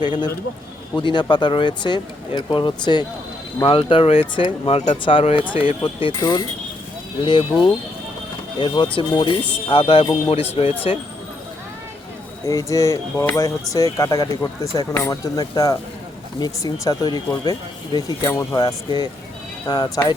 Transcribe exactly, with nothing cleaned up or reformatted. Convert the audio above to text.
এখানে পুদিনা পাতা রয়েছে, এরপর হচ্ছে মালটা রয়েছে, মালটা চা রয়েছে, এরপর তেঁতুল, লেবু, এরপর হচ্ছে মরিচ, আদা এবং মরিচ রয়েছে। এই যে বড় ভাই হচ্ছে কাটাকাটি করতেছে, এখন আমার জন্য একটা মিক্সিং চা তৈরি করবে, দেখি কেমন হয় আজকে। চায়।